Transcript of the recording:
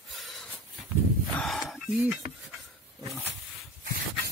И